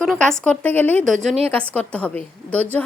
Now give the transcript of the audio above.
কোনো কাজ করতে গেলেই ধৈর্য নিয়ে কাজ করতে হবে। ধৈর্য।